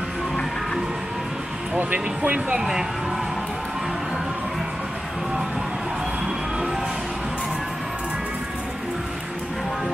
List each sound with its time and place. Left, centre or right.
1.8 s speech: right